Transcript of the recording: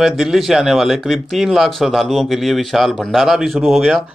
दिल्ली से आने वाले करीब 3 लाख श्रद्धालुओं के लिए विशाल भंडारा भी शुरू हो गया।